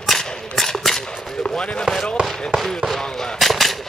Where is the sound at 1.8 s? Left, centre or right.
Centre.